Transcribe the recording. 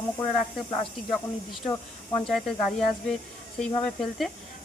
করে রাখতে, প্লাস্টিক যখন নির্দিষ্ট পঞ্চায়েতের গাড়ি আসবে সেইভাবে ফেলতে।